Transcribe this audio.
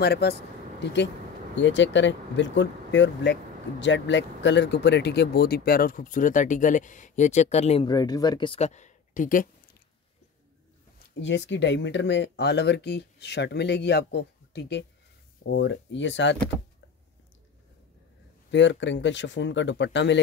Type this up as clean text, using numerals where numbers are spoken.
हमारे पास, ठीक है। ये चेक करें, बिल्कुल pure black jet black colour के ऊपर है, ठीक है। बहुत ही प्यारा और खूबसूरत आर्टिकल है। ये चेक कर लें एम्ब्रॉयडरी वर्क इसका, ठीक है। ये इसकी 2.5 मीटर में ऑल ओवर की शर्ट मिलेगी आपको, ठीक है। और ये साथ pure crinkle chiffon का दुपट्टा मिलेगा।